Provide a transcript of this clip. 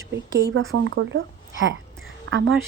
কেই বা ফোন করলো? হ্যাঁ, আমার।